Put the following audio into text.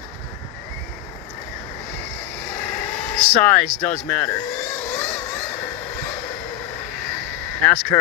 Size does matter. Ask her.